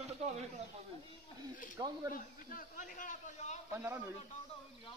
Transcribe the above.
कम गरी 15 मिनट।